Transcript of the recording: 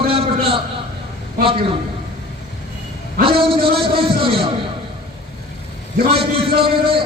പ്രധാനപ്പെട്ട പാർട്ടികളുണ്ട്. അതിലൊന്ന് ജമാഅത്തെ ഇസ്ലാമിയാണ്. ജമാഅത്തെ ഇസ്ലാമിയുടെ.